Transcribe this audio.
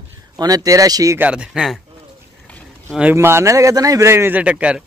उन्हें तेरा शी कर देना है। मारने लगा था ना इब्राहिम से टक्कर।